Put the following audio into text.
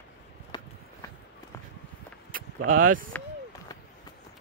बस।